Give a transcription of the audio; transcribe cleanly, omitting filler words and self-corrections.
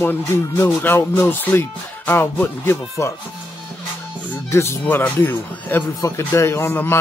One do no out, no sleep. I wouldn't give a fuck. This is what I do every fucking day on the mic.